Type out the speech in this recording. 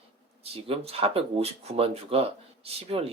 지금 459만 주가 12월